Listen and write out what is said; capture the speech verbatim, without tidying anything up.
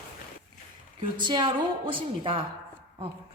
교체하러 오십니다. 어,